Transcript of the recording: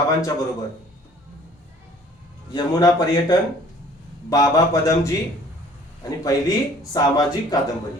बाबांच्या बरोबर. यमुना पर्यटन, बाबा पदमजी आणि पहिली सामाजिक कादंबरी.